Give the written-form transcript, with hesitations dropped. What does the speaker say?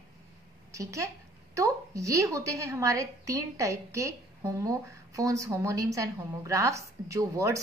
ठीक है, तो ये होते हैं हमारे तीन टाइप के homophones, homonyms and homographs, जो वर्ड्स।